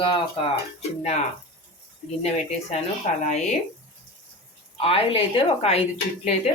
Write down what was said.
ఒక చిన్న గిన్నె పెట్టేశాను, కళాయి. ఆయిల్ అయితే ఒక 5 చిట్లు అయితే.